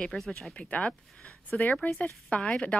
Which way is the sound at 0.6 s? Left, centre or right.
Left.